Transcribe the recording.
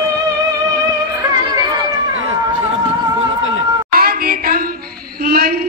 मन।